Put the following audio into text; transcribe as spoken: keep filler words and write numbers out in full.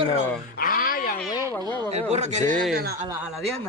Ay, a huevo, a huevo, a huevo. El burro quería Sí. a la, a la, a la Diana.